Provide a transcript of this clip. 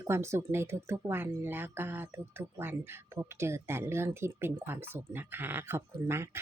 ความสุขในทุกๆวันแล้วก็ทุกๆวันพบเจอแต่เรื่องที่เป็นความสุขนะคะ ขอบคุณมากค่ะ